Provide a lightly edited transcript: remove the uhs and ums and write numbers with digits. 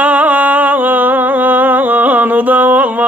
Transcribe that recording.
O da olmaz.